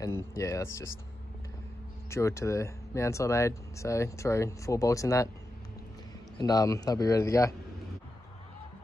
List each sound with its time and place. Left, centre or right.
0.0 s speech: centre
2.0 s speech: centre
6.3 s speech: centre